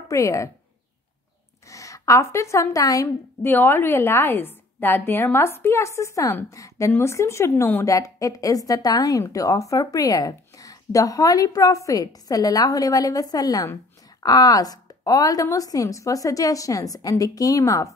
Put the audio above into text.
Prayer. After some time, they all realized that there must be a system that Muslims should know that it is the time to offer prayer. The Holy Prophet ﷺ asked all the Muslims for suggestions and they came up.